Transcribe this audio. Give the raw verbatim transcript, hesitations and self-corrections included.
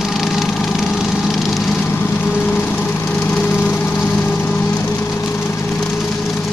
(no speech)